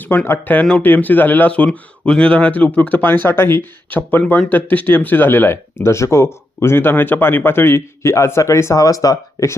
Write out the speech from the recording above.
98 TMC झालेला असून उजनी धरणातील उपयुक्त पाणीसाठाही 56.33 TMC झालेला आहे. दर्शको, उजनी धरणाच्या पाणी पातळी ही आज सकाळी 6 वाजता 100.